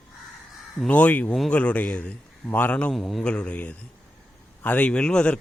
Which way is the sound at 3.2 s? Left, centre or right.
Centre.